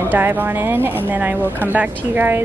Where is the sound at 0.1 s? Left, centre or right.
Right.